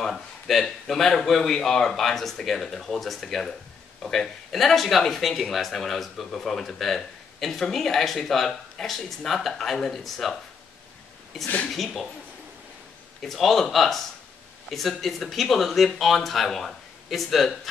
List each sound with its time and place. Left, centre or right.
0.0 s speech: centre
11.4 s speech: left
11.7 s speech: centre
13.2 s speech: centre